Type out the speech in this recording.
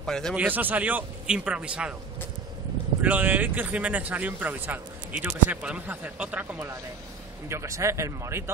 Parecemos Y eso salió improvisado. Lo de Iker Jiménez salió improvisado. Y yo que sé, podemos hacer otra como la de, yo que sé, el Morito.